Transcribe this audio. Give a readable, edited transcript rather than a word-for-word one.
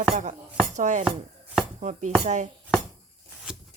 ป้าก็ซอยอันหัวปีใส่